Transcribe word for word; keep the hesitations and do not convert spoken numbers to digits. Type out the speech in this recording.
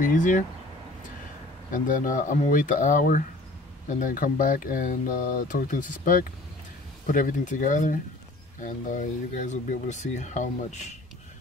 Easier. And then uh, I'm gonna wait the hour and then come back and uh, torque things to spec, put everything together, and uh, you guys will be able to see how much.